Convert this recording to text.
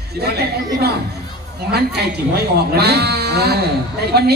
พี่น้อง มันใกล้สิหวยออกแล้วเนี่ย วันนี